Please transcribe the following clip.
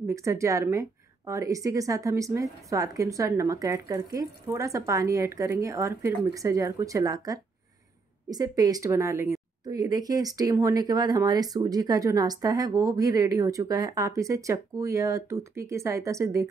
Mixer jar में और इसी के साथ हम इसमें स्वाद के अनुसार नमक ऐड करके थोड़ा सा पानी ऐड करेंगे और फिर मिक्सर जार को चलाकर इसे पेस्ट बना लेंगे। तो ये देखिए, स्टीम होने के बाद हमारे सूजी का जो नाश्ता है वो भी रेडी हो चुका है। आप इसे चक्कू या टूथपिक की सहायता से देख